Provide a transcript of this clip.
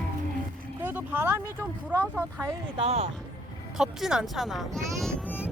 그래도 바람이 좀 불어서 다행이다. 덥진 않잖아.